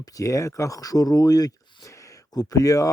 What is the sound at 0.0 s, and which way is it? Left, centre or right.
Speech, left.